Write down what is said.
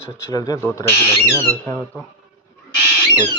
अच्छी लग रही है, दो तरह की लग रही है देखने में तो।